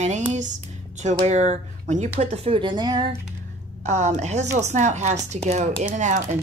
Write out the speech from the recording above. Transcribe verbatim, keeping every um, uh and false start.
Crannies to where when you put the food in there, um, his little snout has to go in and out and